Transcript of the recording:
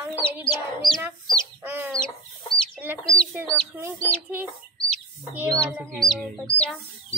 मेरी बहन ने ना लकड़ी से जख्मी की थी। ये वाला है वो बच्चा।